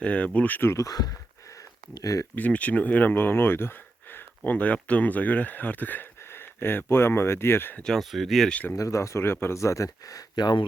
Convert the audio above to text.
Buluşturduk. Bizim için önemli olan oydu. Onu da yaptığımıza göre artık boyama ve diğer can suyu, diğer işlemleri daha sonra yaparız. Zaten yağmur.